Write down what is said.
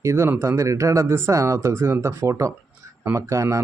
ಇದು ನಮ್ಮ ತಂದೆ ರಿಟೈರ್ಡ್ ಆದ ದಿವಸ ನಾವು ತೆಗ್ಸಿದಂಥ ಫೋಟೋ. ನಮ್ಮ ಅಕ್ಕ, ನಾನು.